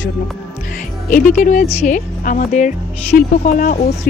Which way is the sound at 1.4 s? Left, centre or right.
Left.